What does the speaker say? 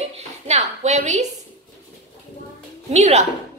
Now, where is mirror?